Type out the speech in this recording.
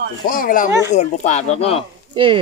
เพราะเวลาหมู่เอิ้นบ่ปากดอกเนาะ เอ